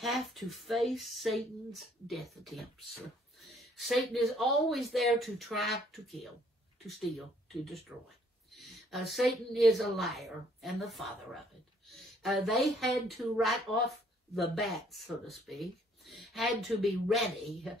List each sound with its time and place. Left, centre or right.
0.0 s speech: centre
6.9 s a woman's voice: centre